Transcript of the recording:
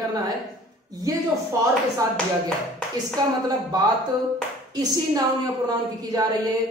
करना है, ये जो फॉर के साथ दिया गया है इसका मतलब बात इसी नाउन या प्रोनाउन की की जा रही है।